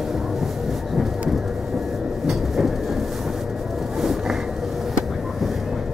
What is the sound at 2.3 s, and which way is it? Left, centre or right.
Train, centre.